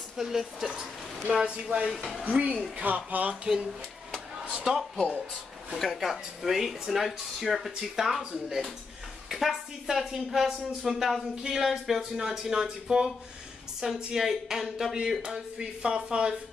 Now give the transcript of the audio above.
The lift at Merseyway Green car park in Stockport. We're going to go up to 3. It's an Otis Europa 2000 lift. Capacity 13 persons, 1,000 kilos, built in 1994, 78 NW 0355.